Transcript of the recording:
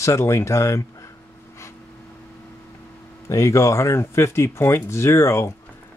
Settling time. There you go, 150.0.